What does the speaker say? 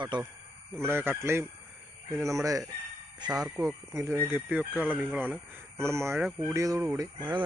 കേട്ടോ. നമ്മുടെ കട്ട്ലയും പിന്നെ നമ്മുടെ ഷാർക്കും ഗപ്പിയും ഒക്കെ ഉള്ള മീനുകളാണ്. നമ്മുടെ മഴ കൂടിയതോടുകൂടി മഴ.